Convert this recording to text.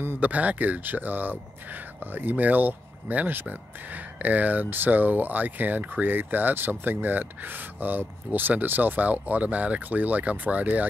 the package, email management. And so I can create that, something that will send itself out automatically. Like on Friday, I